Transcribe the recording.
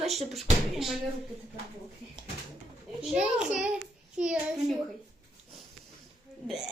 Точно пошкодуєш. У мене руки тепер мокрі. Понюхай.